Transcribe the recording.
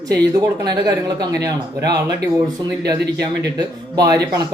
ചെയ്തു കൊടുക്കണതിന്റെ കാര്യങ്ങളൊക്കെ അങ്ങനെയാണ്. ഒരാളുടെ ഡിവോഴ്സ് ഒന്നും ഇല്ലാതിരിക്കാൻ വേണ്ടിയിട്ട് ഭാര്യ പിണക്കം.